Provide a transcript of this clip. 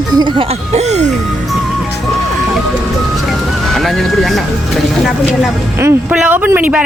அண்ணா இங்க இப்படி அண்ணா. புள்ள ஓப்பன் பண்ணி பாருங்க.